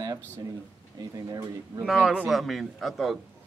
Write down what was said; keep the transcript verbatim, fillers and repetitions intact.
Snaps, any anything there where you really No, I mean, I thought.